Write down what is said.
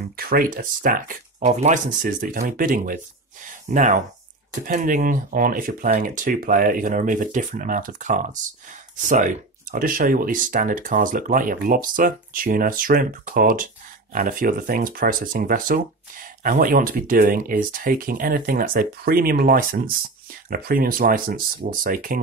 Create a stack of licenses that you're going to be bidding with. Now, depending on if you're playing at 2-player, you're going to remove a different amount of cards. So I'll just show you what these standard cards look like. You have lobster, tuna, shrimp, cod, and a few other things, processing vessel. And what you want to be doing is taking anything that's a premium license, and a premium license will say king.